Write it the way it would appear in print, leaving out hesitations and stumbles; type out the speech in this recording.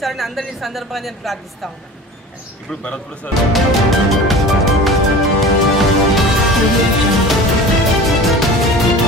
అందరినీ సందర్భంగా నేను ప్రార్థిస్తా ఉన్నాను. ఇప్పుడు భరత్ ప్రసాద్.